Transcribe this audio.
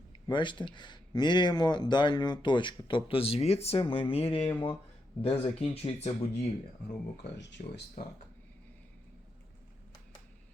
Бачите? Міряємо дальню точку. Тобто звідси ми міряємо, де закінчується будівля, грубо кажучи, ось так.